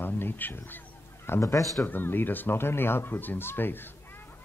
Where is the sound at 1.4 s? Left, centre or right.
Left.